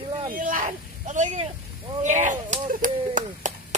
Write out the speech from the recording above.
9. Satu lagi. Oh, yes. Oke.